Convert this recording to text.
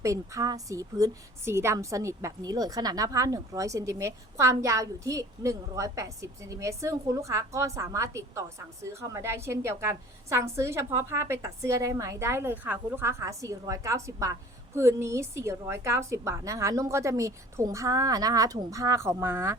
เป็นผ้าสีพื้นสีดำสนิทแบบนี้เลย ขนาดหน้าผ้า 100เซนติเมตรความยาวอยู่ที่ 180เซนติเมตรซึ่งคุณลูกค้าก็สามารถติดต่อสั่งซื้อเข้ามาได้เช่นเดียวกัน สั่งซื้อเฉพาะผ้าไปตัดเสื้อได้ไหมได้เลยค่ะ คุณลูกค้าขา490 บาท ผืนนี้ 490 บาทนะคะ นุ่มก็จะมีถุงผ้านะคะ ถุงผ้าขาวม้า